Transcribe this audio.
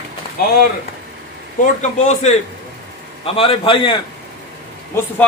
और कोट कंबोज से हमारे भाई हैं मुस्तफ़ा।